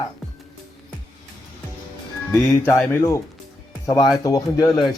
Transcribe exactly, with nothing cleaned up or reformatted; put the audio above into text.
ดีใจไหมลูก สบายตัวขึ้นเยอะเลย